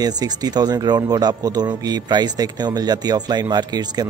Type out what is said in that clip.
60,000 ground board आपको दोनों की प्राइस देखने को मिल जाती है ऑफलाइन मार्केट्स के अंदर।